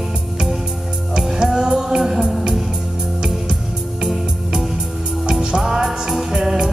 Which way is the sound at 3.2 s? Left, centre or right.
Right.